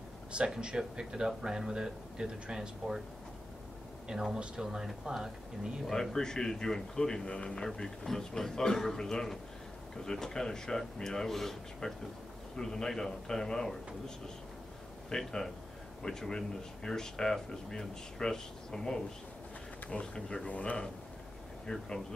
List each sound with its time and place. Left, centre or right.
0.6 s speech: centre
4.1 s speech: centre
6.1 s a man's voice: centre
20.4 s speech: left
21.6 s a man's voice: centre